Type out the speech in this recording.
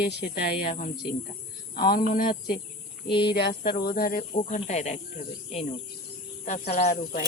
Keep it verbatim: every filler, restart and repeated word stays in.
সেটাই এখন চিন্তা। আমার মনে হচ্ছে এই রাস্তার ওধারে ওখানটায় রাখতে হবে এই নৌকো, তাছাড়া আর উপায়।